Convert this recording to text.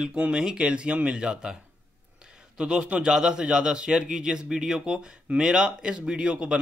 छिलकों में ही कैल्शियम मिल जाता है। तो दोस्तों ज़्यादा से ज़्यादा शेयर कीजिए इस वीडियो को। मेरा इस वीडियो को।